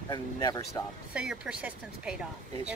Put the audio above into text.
And never stopped. So your persistence paid off. It